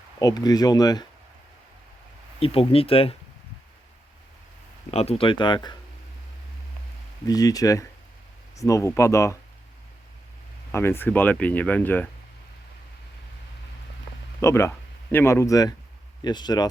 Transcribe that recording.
Obgryzione i pognite. A tutaj tak widzicie, znowu pada, a więc chyba lepiej nie będzie. Dobra, nie marudzę. Jeszcze raz.